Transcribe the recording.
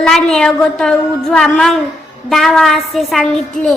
मुलाने अगोदर उजवा मग डावा असे सांगितले.